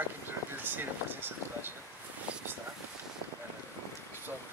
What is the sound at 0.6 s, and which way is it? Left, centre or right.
Speech, right.